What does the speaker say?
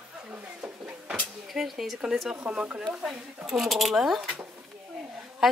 Ik weet het niet, ik kan dit wel gewoon makkelijk omrollen. Hij